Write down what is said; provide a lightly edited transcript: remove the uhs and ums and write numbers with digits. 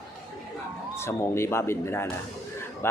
ชั่วโมงนี้บ้าบินไม่ได้นะ